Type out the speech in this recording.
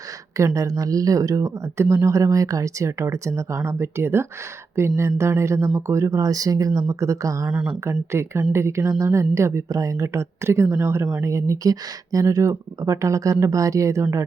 ഒക്കെ ഉണ്ടായിരുന്നു. നല്ല ഒരു അതിമനോഹരമായ കാഴ്ചയാട്ടോ അവിടെ ചെന്ന് കാണാൻ പറ്റിയത്. പിന്നെ എന്താണേലും നമുക്കൊരു പ്രാവശ്യമെങ്കിലും നമുക്കിത് കാണണം, കണ്ടിരിക്കണം എന്നാണ് എന്റെ അഭിപ്രായം കേട്ടോ. അത്രയ്ക്ക് മനോഹരമാണ്. ഞാനൊരു പട്ടാളക്കാരന്റെ ഭാര്യ ആയതുകൊണ്ടാണ്.